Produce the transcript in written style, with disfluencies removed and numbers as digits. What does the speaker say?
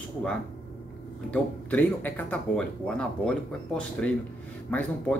Muscular. Então, o treino é catabólico, o anabólico é pós-treino, mas não pode